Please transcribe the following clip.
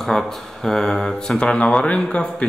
От центрального рынка в